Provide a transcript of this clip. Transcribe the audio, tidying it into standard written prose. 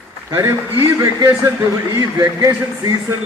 കാര്യം ഈ വെക്കേഷൻ സീസണിൽ.